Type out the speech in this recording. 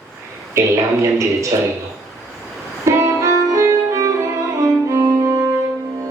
എല്ലാം ഞാൻ തിരിച്ചറിയുന്നു.